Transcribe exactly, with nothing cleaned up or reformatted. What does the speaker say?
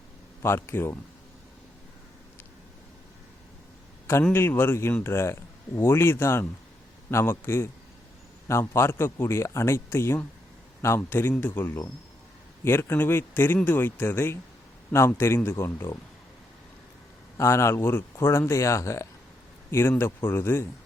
பார்க்கிறோம். கண்ணில் வருகின்ற ஒளிதான் நமக்கு நாம் பார்க்கக்கூடிய அனைத்தையும் நாம் தெரிந்து கொள்வோம். ஏற்கனவே தெரிந்து வைத்ததை நாம் தெரிந்து கொண்டோம். ஆனால் ஒரு குழந்தையாக இருந்த பொழுது.